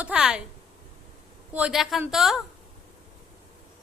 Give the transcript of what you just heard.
কোথায়? কই দেখান তো।